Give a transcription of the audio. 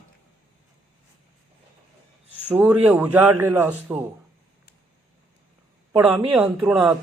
सूर्य उजाडलेला असतो, पण आम्ही अंथरुणात.